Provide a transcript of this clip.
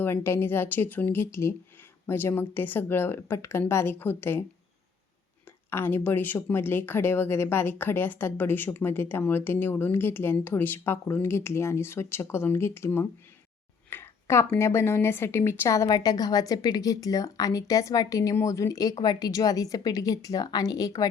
वंट्याने जरा चेचून घेतली, म्हणजे मग ते सगळं पटकन बारीक होतं आहे. आणि बडीशोपमधले खडे वगैरे, बारीक खडे असतात बडीशोपमध्ये, त्यामुळे ते निवडून घेतले आणि थोडीशी पाकडून घेतली आणि स्वच्छ करून घेतली. मग कापण्या बनवण्यासाठी मी 4 वाट्या गव्हाचं पीठ घेतलं आणि त्याच वाटीने मोजून 1 वाटी ज्वारीचं पीठ घेतलं आणि 1 वाटी.